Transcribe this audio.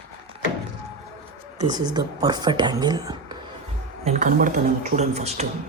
This is the perfect angle. నేను కనబడతాను చూడండి first.